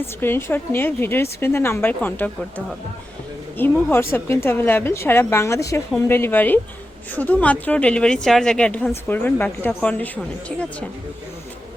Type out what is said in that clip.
Screenshot নিয়ে video স্ক্রিনে নাম্বারে কন্ট্যাক্ট করতে হবে। ইমো, হোয়াটসঅ্যাপ কিন্তু অ্যাভেলেবেল। সারা বাংলাদেশে হোম ডেলিভারি, শুধুমাত্র ডেলিভারি চার্জ আগে অ্যাডভান্স করবেন, বাকিটা কন্ডিশনে, ঠিক আছে?